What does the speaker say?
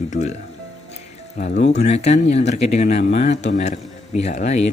Judul. Lalu gunakan yang terkait dengan nama atau merek pihak lain.